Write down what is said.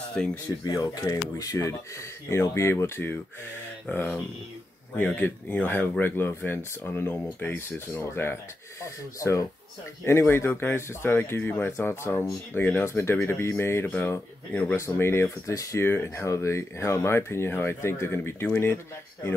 Things should be okay. We should, you know, be able to, you know, get, you know, have regular events on a normal basis and all that. So anyway, though, guys, just thought I'd give you my thoughts on the announcement WWE made about, you know, WrestleMania for this year and how, in my opinion, how I think they're going to be doing it.